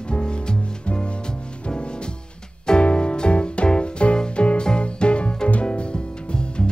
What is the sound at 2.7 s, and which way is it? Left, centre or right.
Music, left.